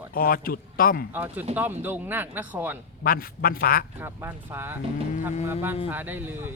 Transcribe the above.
อจุดต้อม อจุดต้อมดงนาคนคร บ้านฟ้า ครับบ้านฟ้า อืม ทักมาบ้านฟ้าได้เลย